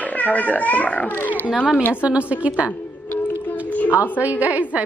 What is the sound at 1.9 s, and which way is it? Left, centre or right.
Speech, right.